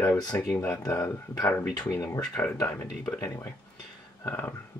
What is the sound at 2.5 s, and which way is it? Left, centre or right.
Speech, left.